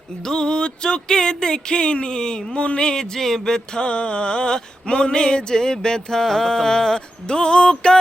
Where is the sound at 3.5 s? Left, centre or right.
Left.